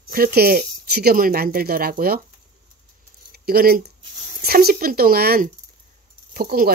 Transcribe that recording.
그렇게 죽염을 만들더라고요. 이거는 30분 동안 볶은 거예요.